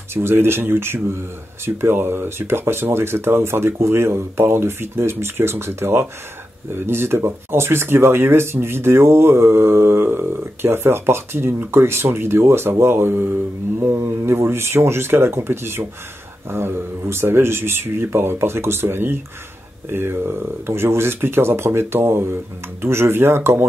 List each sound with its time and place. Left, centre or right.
0.1 s speech: right